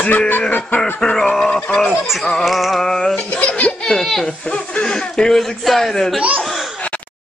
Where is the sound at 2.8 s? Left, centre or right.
Centre.